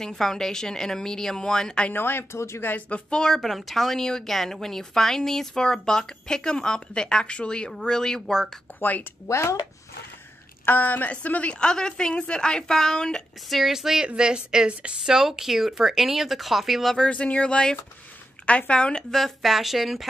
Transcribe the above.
Foundation in a medium one. I know I have told you guys before, but I'm telling you again, when you find these for a buck, pick them up. They actually really work quite well. Some of the other things that I found, seriously, this is so cute for any of the coffee lovers in your life. I found the Fashion